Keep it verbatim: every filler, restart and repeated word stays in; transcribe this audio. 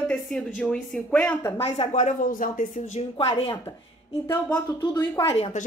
Um tecido de um e cinquenta, mas agora eu vou usar um tecido de um e quarenta. Então, eu boto tudo um e quarenta.